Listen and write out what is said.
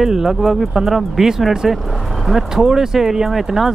लगभग भी 15-20 मिनट से मैं थोड़े से एरिया में इतना।